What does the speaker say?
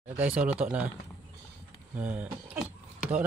Guys, so luto na. Luto.